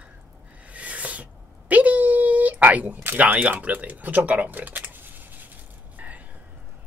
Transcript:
띠리. 아이고, 이거 안 뿌렸다. 이거 후춧가루 안 뿌렸다.